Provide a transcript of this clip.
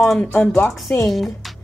On unboxing.